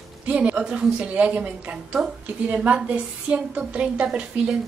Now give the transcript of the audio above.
Tiene otra funcionalidad que me encantó, que tiene más de 130 perfiles.